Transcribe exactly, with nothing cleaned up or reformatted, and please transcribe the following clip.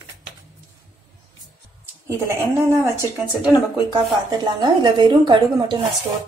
இதில் என்னென்ன வச்சுருக்கேன்னு சொல்லிட்டு நம்ம குயிக்காக பார்த்துடலாங்க. இதில் வெறும் கடுகு மட்டும் நான் ஸ்டோர்